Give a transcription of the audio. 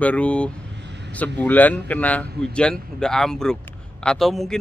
Baru sebulan kena hujan udah ambruk. Atau mungkin